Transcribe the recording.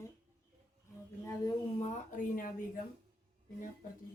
പിന്നെ അത് ഉമ്മ റീന ബീഗം. പിന്നെ അപ്പുറത്ത്.